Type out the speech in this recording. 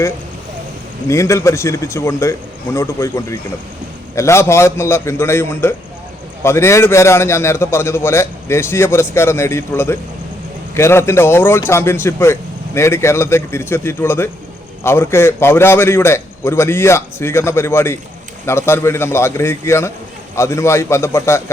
നീന്തൽ പരിശീലിപ്പിച്ചുകൊണ്ട് മുന്നോട്ട് പോയിക്കൊണ്ടിരിക്കുന്നത്. എല്ലാ ഭാഗത്തു നിന്നുള്ള പിന്തുണയുമുണ്ട്. 17 പേരാണ് ഞാൻ നേരത്തെ പറഞ്ഞതുപോലെ ദേശീയ പുരസ്കാരം നേടിയിട്ടുള്ളത്. കേരളത്തിന്റെ ഓവറോൾ ചാമ്പ്യൻഷിപ്പ് നേടി കേരളത്തേക്ക് തിരിച്ചെത്തിയിട്ടുള്ളത്. അവർക്ക് പൗരാവലിയുടെ ഒരു വലിയ സ്വീകരണ പരിപാടി നടത്താൻ വേണ്ടി നമ്മൾ ആഗ്രഹിക്കുകയാണ്. അതിനുമായി ബന്ധപ്പെട്ട.